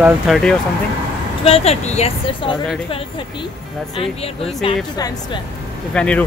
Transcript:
12:30 or something. 12:30, yes, it's already 12:30. Let's see. And we are going back to Times Square. If any.